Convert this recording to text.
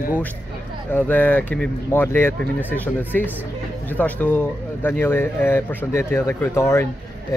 Ngushtë dhe kemi marrë lejet për Ministrinë e Shëndetësisë. Gjithashtu Danieli e përshëndeti edhe kryetarin.